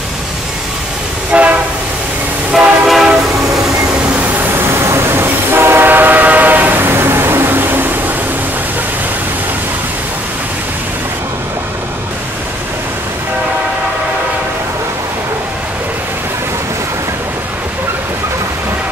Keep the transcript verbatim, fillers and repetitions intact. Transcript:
(no speech)